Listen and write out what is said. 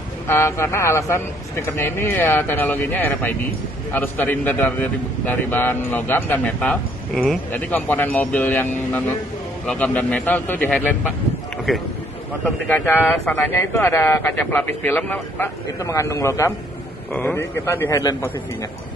Karena alasan stikernya ini ya teknologinya RFID, harus terhindar dari bahan logam dan metal. Jadi komponen mobil yang non logam dan metal itu di headlight, Pak. Oke. Untuk di kaca sananya itu ada kaca pelapis film, Pak. Itu mengandung logam. Jadi kita di headlight posisinya.